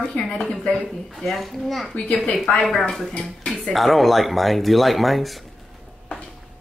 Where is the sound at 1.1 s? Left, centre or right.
Centre.